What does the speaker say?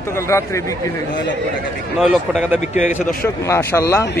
গতকাল রাত্রে বিক্রি হয়ে গেছে। 9 লক্ষ টাকা দিয়ে বিক্রি হয়ে গেছে দর্শক, মাশাআল্লাহ।